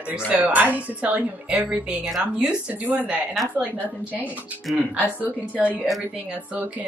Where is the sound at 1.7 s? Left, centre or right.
Centre.